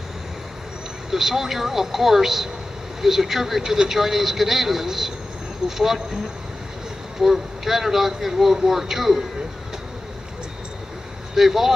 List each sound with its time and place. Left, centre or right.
1.1 s speech: centre
7.2 s speech: centre
11.3 s speech: centre